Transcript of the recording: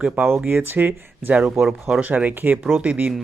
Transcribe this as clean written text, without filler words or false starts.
পাওয়া গিয়েছে, যার উপর ভরসা রেখে প্রতিদিন।